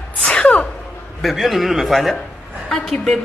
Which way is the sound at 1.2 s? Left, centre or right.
Centre.